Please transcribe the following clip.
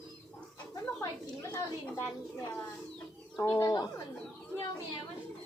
มันบ่ค่อยกินมันเอาลิ้นดันแม่ว่า โอ้ กินแต่นมมันเหี่ยวแม่มัน